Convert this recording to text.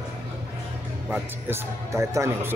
But it's titanium, so.